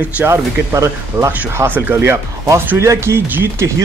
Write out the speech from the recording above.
4 wicket पर लक्ष्य हासिल कर लिया। ऑस्ट्रेलिया की जीत के।